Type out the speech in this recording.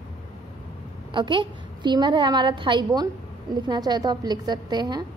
Okay, femur है हमारा thigh bone, लिखना चाहे तो आप लिख सकते हैं।